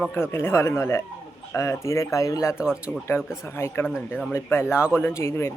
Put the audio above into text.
മക്കൾക്കല്ലേ പറയുന്ന പോലെ തീരെ കഴിവില്ലാത്ത കുറച്ച് കുട്ടികൾക്ക് സഹായിക്കണം എന്നുണ്ട്. നമ്മളിപ്പോൾ എല്ലാ കൊല്ലവും ചെയ്തു വരുന്നത്.